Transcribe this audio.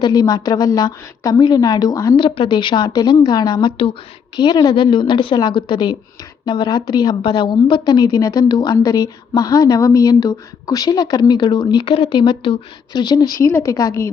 ಮಾತ್ರವಲ್ಲ, ತಮಿಳುನಾಡು, ಆಂಧ್ರಪ್ರದೇಶ, ತೆಲಂಗಾಣ ಮತ್ತು ಕೇರಳದಲ್ಲೂ ನಡೆಸಲಾಗುತ್ತದೆ. ನವರಾತ್ರಿ ಹಬ್ಬದ 9ನೇ ದಿನದಂದು, ಅಂದರೆ ಮಹಾನವಮಿಯಂದು, ಕುಶಲಕರ್ಮಿಗಳು ನಿಖರತೆ ಮತ್ತು ಸೃಜನಶೀಲತೆಗಾಗಿ.